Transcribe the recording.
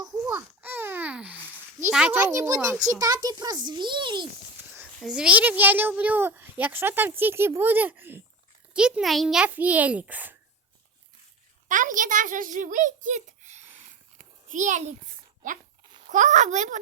Чого? Ми Та чого? сьогодні будемо читати про звірів. Звірів я люблю, якщо там тільки буде кіт на ім'я Фелікс. Там є навіть живий кіт Фелікс, якого ви